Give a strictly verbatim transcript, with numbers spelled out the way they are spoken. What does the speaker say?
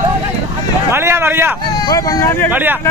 बढ़िया बढ़िया बढ़िया।